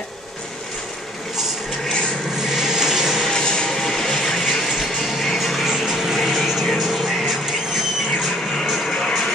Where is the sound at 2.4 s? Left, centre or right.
Centre.